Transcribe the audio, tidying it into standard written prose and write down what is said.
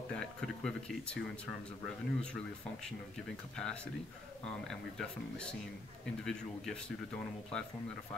That could equivocate to in terms of revenue is really a function of giving capacity, and we've definitely seen individual gifts through the Donamo platform that are